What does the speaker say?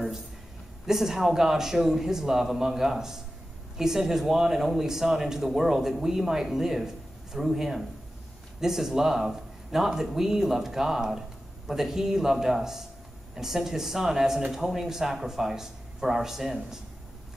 This is how God showed his love among us. He sent his one and only Son into the world that we might live through him. This is love, not that we loved God, but that he loved us and sent his Son as an atoning sacrifice for our sins.